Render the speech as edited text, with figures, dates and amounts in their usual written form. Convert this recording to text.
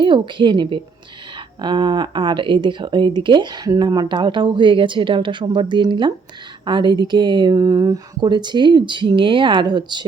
ও খেয়ে নেবে। আর এইদিকে আমার ডালটাও হয়ে গেছে, ডালটা সোমবার দিয়ে নিলাম। আর এইদিকে করেছি ঝিঙে আর হচ্ছে।